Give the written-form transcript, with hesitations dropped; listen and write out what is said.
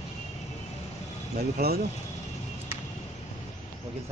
मैं भी खड़ा हो जाऊँ। वकील।